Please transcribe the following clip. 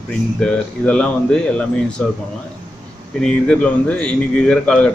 Printer இதெல்லாம் வந்து எல்லாமே இன்ஸ்டால் பண்ணலாம். இன்றைக்கி இருக்கிறதுல வந்து இன்றைக்கி இருக்கிற காலகட்டத்தில்.